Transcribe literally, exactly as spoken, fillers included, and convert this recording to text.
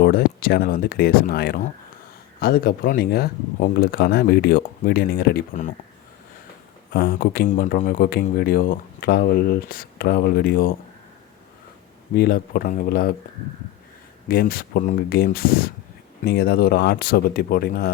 உங்களோட சேனல் வந்து க்ரியேஷன் ஆயிரும். அதுக்கப்புறம் நீங்கள் உங்களுக்கான வீடியோ வீடியோ நீங்கள் ரெடி பண்ணணும். குக்கிங் பண்ணுறவங்க cooking video, travels travel video, vlog போடுறவங்க விலாக், கேம்ஸ் போடுறவங்க கேம்ஸ், நீங்கள் ஏதாவது ஒரு ஆர்ட்ஸை பற்றி போடுறீங்கன்னா.